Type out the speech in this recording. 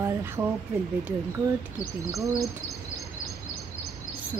Hope we'll be doing good, keeping good. So.